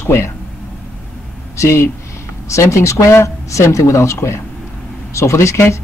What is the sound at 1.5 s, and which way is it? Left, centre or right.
Speech, left.